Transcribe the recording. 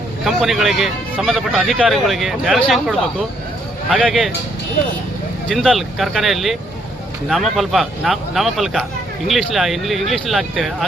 ಕಂಪನಿಗಳಿಗೆ ಸಂಬಂಧಪಟ್ಟ ಅಧಿಕಾರಿಗಳಿಗೆ ಡೈರೆಕ್ಷನ್ ಕೊಡಬೇಕು. ಹಾಗಾಗಿ ಜಿಂದಾಲ್ ಕಾರ್ಖಾನೆಯಲ್ಲಿ ನಾಮಫಲಕ ಇಂಗ್ಲೀಷ್ನಲ್ಲಿ ಹಾಕ್ತೇವೆ.